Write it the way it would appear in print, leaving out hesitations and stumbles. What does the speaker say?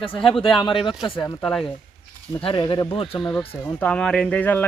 হ্যাঁ, বোধহয় আমার এই বকতেছে, আমার তা লাগে। আমি খারে খারে বহুত সময় বকছে, এখন তো আমার এন্দাই জাল।